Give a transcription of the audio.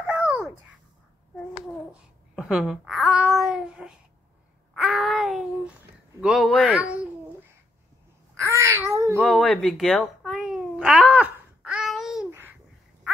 Go away. Go away, big girl. Ah!